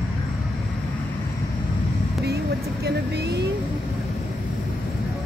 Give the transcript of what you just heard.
What's it gonna be?